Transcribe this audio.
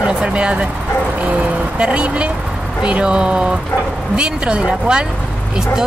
Una enfermedad terrible, pero dentro de la cual estoy.